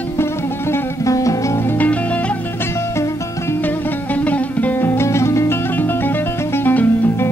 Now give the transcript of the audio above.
(no speech)